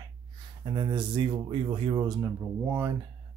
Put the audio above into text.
And then this is Evil Heroes number 1.